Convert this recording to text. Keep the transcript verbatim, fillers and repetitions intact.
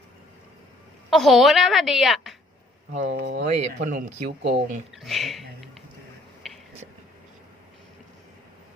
โอ้โหหน้าตาดีอ่ะ โอ้ยพ่อหนุ่มคิ้วโกง